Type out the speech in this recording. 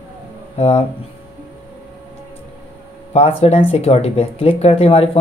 Password and security पे click करते ही हमारे फ़ोन।